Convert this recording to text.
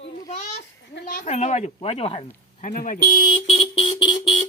हाँ, वाजो, वाजो, हाँ, हाँ, वाजो।